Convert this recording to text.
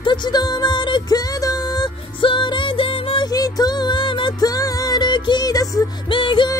立ち止まるけど、それでも人はまた歩き出す。巡。